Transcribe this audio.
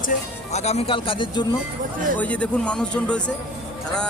আগামীকাল কাজের জন্য। ওই যে দেখুন মানুষজন রয়েছে, তারা।